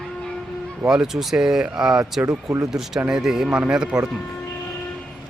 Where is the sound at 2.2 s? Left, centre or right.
Right.